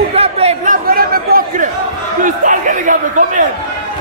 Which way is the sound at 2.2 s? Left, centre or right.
Right.